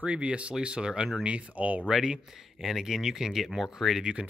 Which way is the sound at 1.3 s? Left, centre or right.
Right.